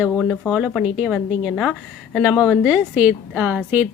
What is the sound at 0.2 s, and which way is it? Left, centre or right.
Speech, centre.